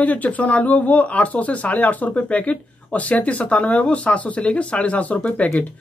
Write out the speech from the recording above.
जो चिप्सोना आलू है वो 800 से 850 रुपए पैकेट और 3797 है वो 700 से लेकर 750 रुपए पैकेट।